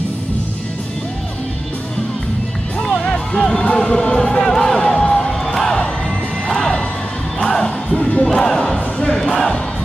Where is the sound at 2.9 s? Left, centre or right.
Left.